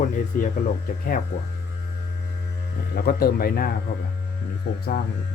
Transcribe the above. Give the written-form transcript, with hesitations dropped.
คนเอเชียกะโหลกจะแคบกว่า เราก็เติมใบหน้าเข้าไปมีโครงสร้าง